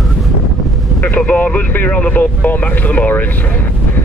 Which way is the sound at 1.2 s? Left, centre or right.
Left.